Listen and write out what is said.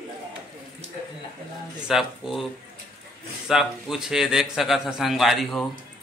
सब कुछ है, देख सकत ह संगवारी हो।